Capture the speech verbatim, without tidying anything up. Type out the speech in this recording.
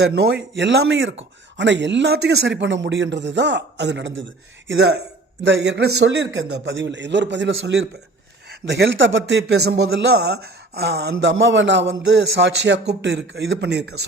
நோய் எல்லாமே இருக்கும். ஆனால் எல்லாத்தையும் சரி பண்ண முடியுன்றது தான் அது நடந்தது. இதை இந்த ஏற்கனவே சொல்லியிருக்கேன், இந்த பதிவில் ஏதோ ஒரு பதிவில் சொல்லியிருப்பேன். இந்த ஹெல்த்தை பற்றி பேசும்போதெல்லாம் அந்த அம்மாவை நான் வந்து சாட்சியாக கூப்பிட்டு இருக்க இது பண்ணியிருக்கேன்.